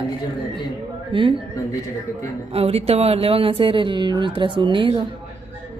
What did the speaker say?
Han dicho lo que tiene. ¿Mm? No han dicho lo que tiene. Ahorita le van a hacer el ultrasonido.